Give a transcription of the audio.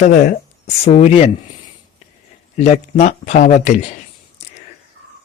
സൂര്യൻ ലഗ്നഭാവത്തിൽ.